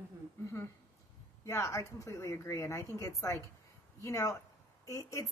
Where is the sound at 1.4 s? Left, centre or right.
Left.